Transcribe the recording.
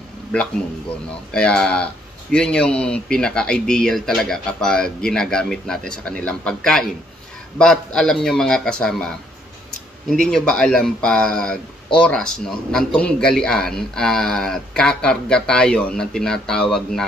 Black Munggo, no? Kaya yun yung pinaka-ideal talaga kapag ginagamit natin sa kanilang pagkain. But alam nyo mga kasama, hindi nyo ba alam pag oras, no, ng tunggalian at kakarga tayo ng tinatawag na